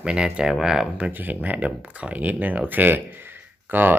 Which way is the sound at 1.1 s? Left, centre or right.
Right.